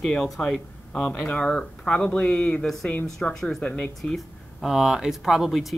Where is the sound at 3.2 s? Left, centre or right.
Centre.